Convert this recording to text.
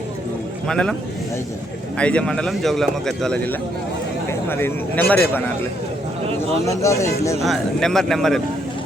మండలం? ఐజ మండలం, జోగులాంబ గద్వాల జిల్లా. ఓకే, మరి నెంబర్ చెప్పాను అట్లే. నెంబర్ చెప్పు.